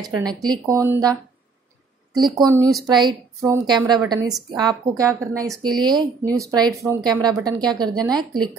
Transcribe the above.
करना है। Click on new sprite from camera button. इस आपको क्या करना है, इसके लिए new sprite from camera button क्या कर देना है, क्लिक।